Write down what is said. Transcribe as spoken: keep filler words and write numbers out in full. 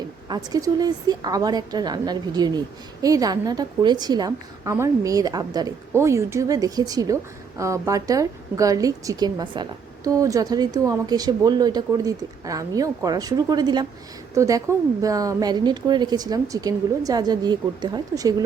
আজকে চলে এসেছি আবার একটা রান্নার ভিডিও নিয়ে। এই রান্নাটা করেছিলাম আমার মেয়ের আবদারে। ও ইউটিউবে দেখেছিল butter garlic chicken মশলা। তো যথারীতি ও আমাকে এসে বললো এটা করে দিতে, আর আমিও করা শুরু করে দিলাম। তো দেখো, ম্যারিনেট করে রেখেছিলাম চিকেনগুলো, যা যা দিয়ে করতে হয়, তো সেগুলো।